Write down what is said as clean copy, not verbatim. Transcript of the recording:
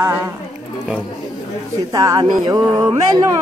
Siqtaq miqyoq maernmr.